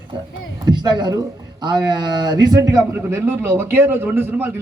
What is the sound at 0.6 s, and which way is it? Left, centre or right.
A man's voice, right.